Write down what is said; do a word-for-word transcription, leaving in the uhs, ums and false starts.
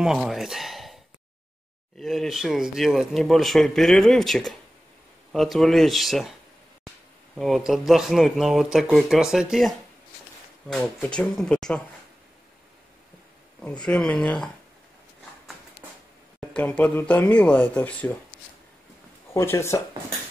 Помогает. Я решил сделать небольшой перерывчик, отвлечься, вот, отдохнуть на вот такой красоте. Вот, почему? Потому что уже меня подутомило это все. Хочется.